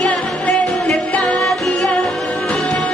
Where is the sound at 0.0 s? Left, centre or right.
Centre.